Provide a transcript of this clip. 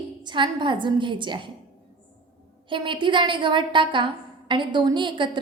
छान भाजून घ्यायची आहे. हे मेथीदाणे गव्हात टाका आणि दोन्ही एकत्र.